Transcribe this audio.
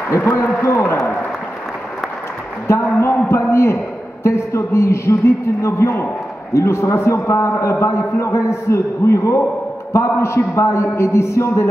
E poi ancora, Dans mon panier, testo di Judith Novion, illustration by Florence Guiraud, published by Édition de.